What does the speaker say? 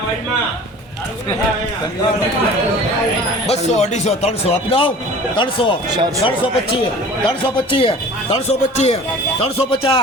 200, 250, 300 આપી દઉં. 300, 325, 325, 325, 350.